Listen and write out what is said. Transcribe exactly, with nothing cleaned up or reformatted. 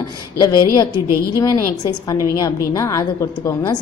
இல்லை very active டெய்லியுமே நீங்கள் எக்ஸசைஸ் பண்ணுவீங்க அப்படின்னா அதை கொடுத்துக்கோங்க.